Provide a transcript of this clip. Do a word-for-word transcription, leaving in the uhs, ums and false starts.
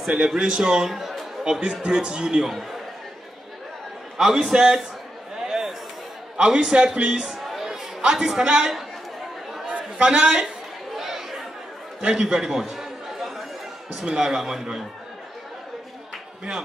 Celebration of this great union. Are we set? Yes. Are we set, please? Artists, can I? Can I? Thank you very much. Bismillahir Rahmanir Rahim.